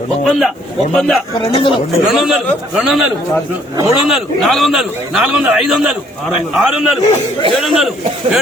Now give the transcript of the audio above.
100, 100, 200, 200, 300, 400, 400, 500, 600, 700.